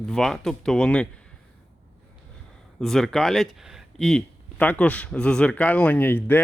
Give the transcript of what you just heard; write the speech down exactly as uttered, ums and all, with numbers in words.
Два, тобто вони зеркалять, і також зазеркалення йде.